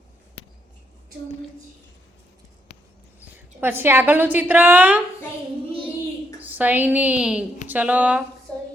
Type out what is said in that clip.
પછી આગળનું ચિત્ર? સૈનિક. સૈનિક. ચલો.